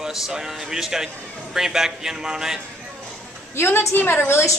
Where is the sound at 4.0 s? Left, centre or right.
Left.